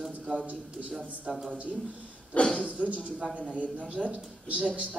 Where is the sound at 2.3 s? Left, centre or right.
Left.